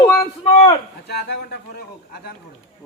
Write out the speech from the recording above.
Once more. আচ্ছা, আধা ঘন্টা পরে হোক, আজান পরে।